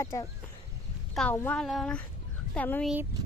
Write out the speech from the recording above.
อาจจะ เก่ามากแล้วนะ แต่มันมี